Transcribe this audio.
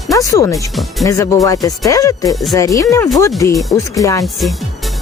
На сонечко. Не забувайте стежити за рівнем води у склянці.